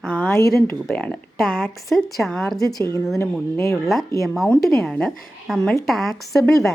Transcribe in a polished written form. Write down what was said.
1000 രൂപയാണ്. Tax charge ചെയ്യുന്നതിന് മുന്നേയുള്ള എമൗണ്ടിനെയാണ് നമ്മൾ ടാക്സബിൾ.